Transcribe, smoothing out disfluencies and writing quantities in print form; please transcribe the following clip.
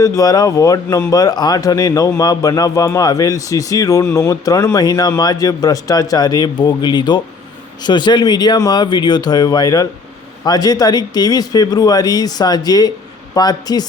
દ્વારા ward number 8 અને 9માં બનાવવામાં આવેલ સીસી રોડનો 3 મહિનામાં જ ભ્રષ્ટાચારે ભોગ લીધો. સોશિયલ મીડિયામાં વિડીયો થયો વાયરલ. આજે તારીખ 23 ફેબ્રુઆરી સાંજે 5થી